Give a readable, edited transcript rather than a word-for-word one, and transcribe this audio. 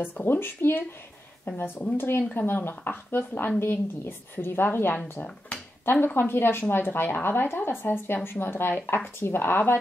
Das Grundspiel. Wenn wir es umdrehen, können wir nur noch 8 Würfel anlegen. Die ist für die Variante. Dann bekommt jeder schon mal 3 Arbeiter. Das heißt, wir haben schon mal 3 aktive Arbeiter.